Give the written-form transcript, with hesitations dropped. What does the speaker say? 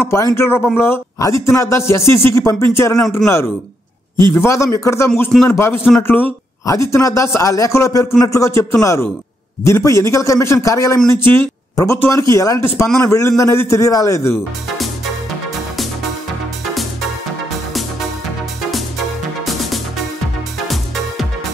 పాయింట్ల రూపంలో ఆదిత్యనాథ్ దాస్ ఎస్ఈసీకి పంపించారని అంటున్నారు. ఈ వివాదం ఎక్కడితో ముగుస్తుందని భావిస్తున్నట్లు ఆదిత్యనాథ్ దాస్ ఆ లేఖలో పేర్కొన్నట్లుగా చెప్తున్నారు. దీనిపై ఎన్నికల కమిషన్ కార్యాలయం నుంచి ప్రభుత్వానికి ఎలాంటి స్పందన వెళ్లిందనేది తెలియరాలేదు.